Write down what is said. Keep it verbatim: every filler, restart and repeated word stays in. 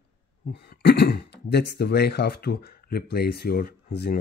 That's the way how to replace your xenon.